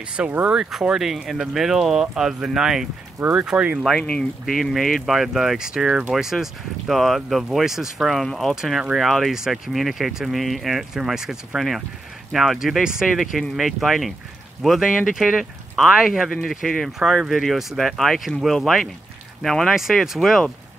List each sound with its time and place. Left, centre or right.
0.1 s speech: right
0.5 s speech: centre
3.2 s speech: right
4.0 s speech: centre
4.5 s speech: centre